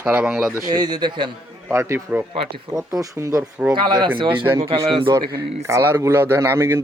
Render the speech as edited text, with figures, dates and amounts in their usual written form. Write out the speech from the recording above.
সারা বাংলাদেশে। এই যে দেখেন party frock, party frock, কত সুন্দর ফ্রক দেখেন, ডিজাইন কি সুন্দর, কালার গুলো দেখেন। আমি কিন্তু